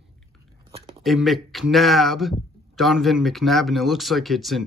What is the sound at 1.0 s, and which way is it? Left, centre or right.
Speech, centre.